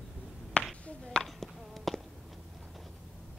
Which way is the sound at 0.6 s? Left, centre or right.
Left.